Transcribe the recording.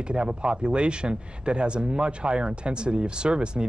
Could have a population that has a much higher intensity of service needed.